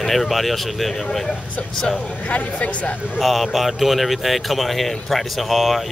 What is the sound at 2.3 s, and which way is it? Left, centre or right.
Speech, left.